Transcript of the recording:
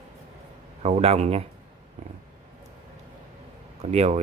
Hầu đồng nha. Có điều.